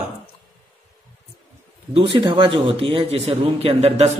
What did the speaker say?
दूषित हवा जो होती है, जैसे रूम के अंदर 10